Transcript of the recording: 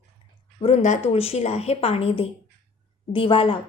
वृंदा, तुळशीला हे पाणी दे. दिवा लाव.